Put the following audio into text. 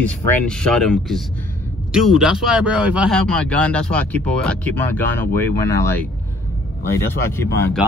His friend shot him because, dude, that's why, bro, if I have my gun, that's why I keep my gun away when I like that's why I keep my gun.